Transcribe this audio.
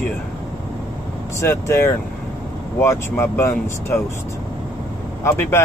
You sit there and watch my buns toast. I'll be back.